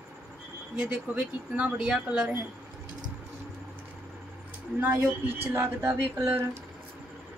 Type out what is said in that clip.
ये देखो भाई कितना बढ़िया कलर है ना, यो पीच लगता भी कलर।